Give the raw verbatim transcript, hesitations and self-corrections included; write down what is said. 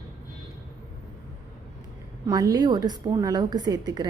மல்லி ஒரு ஸ்பூன் அளவுக்கு சேர்த்துக்கிறேன்.